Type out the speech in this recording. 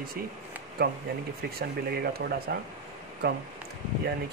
सी कम, यानी कि फ्रिक्शन भी लगेगा थोड़ा सा कम, यानी।